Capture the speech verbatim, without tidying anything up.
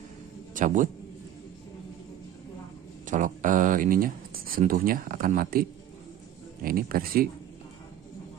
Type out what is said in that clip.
Cabut, colok eh, ininya, sentuhnya akan mati. Nah, ini versi.